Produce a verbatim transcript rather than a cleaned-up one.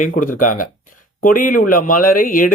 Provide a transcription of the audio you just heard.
கொடுத்துருக்காங்க. கொடியில் உள்ள மலரை எடு.